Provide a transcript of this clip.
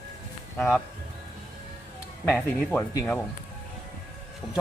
นะครับ แหมสีนี้สวยจริงๆครับผม